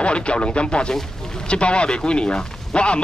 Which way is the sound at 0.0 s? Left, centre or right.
Left.